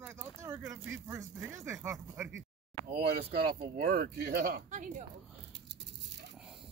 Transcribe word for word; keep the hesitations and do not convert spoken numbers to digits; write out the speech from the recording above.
I thought they were gonna be for as big as they are, buddy. Oh, I just got off of work, yeah. I know.